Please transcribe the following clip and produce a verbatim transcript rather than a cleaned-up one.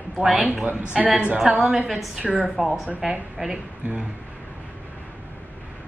Blank, I like letting the and then out. Tell them if it's true or false, okay? Ready? Yeah.